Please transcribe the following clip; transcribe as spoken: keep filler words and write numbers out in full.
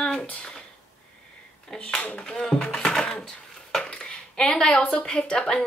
I showed those, that. And I also picked up